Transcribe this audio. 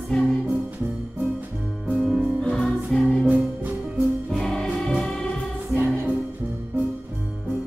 Stepping, I'm stepping, yeah, stepping.